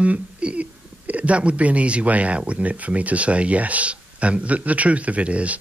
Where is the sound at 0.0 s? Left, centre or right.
Right.